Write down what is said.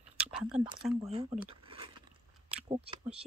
방금 막 산 거예요. 그래도 꼭 집어.